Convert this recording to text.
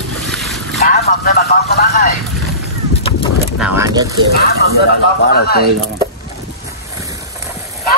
Cá mực đây bà con cô bác ơi. Nào ăn rất chiều. Cá mực đây bà con có đầu tươi không?